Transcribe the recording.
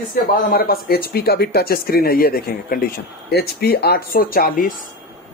इसके बाद हमारे पास HP का भी टच स्क्रीन है, ये देखेंगे कंडीशन HP 840।